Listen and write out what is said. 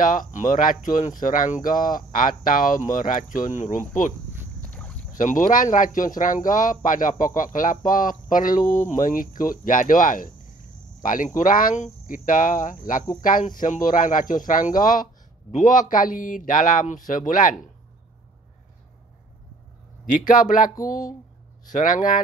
Meracun serangga atau meracun rumput. Semburan racun serangga pada pokok kelapa perlu mengikut jadual. Paling kurang kita lakukan semburan racun serangga 2 kali dalam sebulan. Jika berlaku serangan